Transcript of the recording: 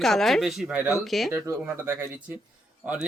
Colour. বেশি viral. এটা একটু ওনাটা দেখাই দিচ্ছি। অনলি।